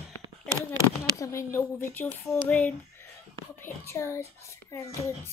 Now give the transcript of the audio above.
I think I can make no videos for him, for pictures, and I'm doing.